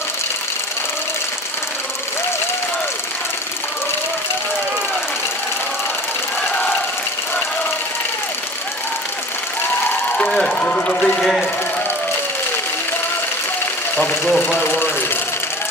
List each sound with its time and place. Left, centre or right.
10.1 s ratchet: centre
13.9 s a sound: left
14.4 s speech: left